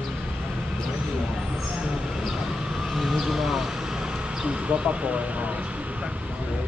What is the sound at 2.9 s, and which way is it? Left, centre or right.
Vehicle, centre.